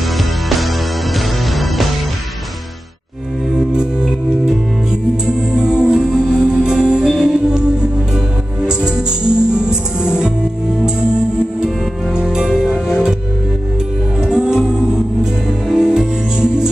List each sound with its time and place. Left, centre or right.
1.1 s music: centre
3.5 s music: centre
11.6 s music: centre
14.2 s music: centre